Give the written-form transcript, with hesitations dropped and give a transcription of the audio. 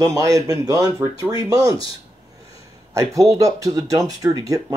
Them I had been gone for 3 months. I pulled up to the dumpster to get